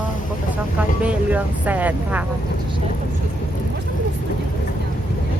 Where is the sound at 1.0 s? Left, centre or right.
Centre.